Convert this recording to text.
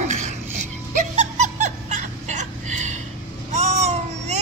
Oh,